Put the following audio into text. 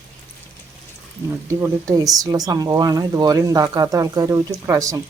അടിപൊളി ടേസ്റ്റുള്ള സംഭവമാണ്. ഇതുപോലെ ഉണ്ടാക്കാത്ത ആൾക്കാർ ഒരു പ്രാവശ്യം.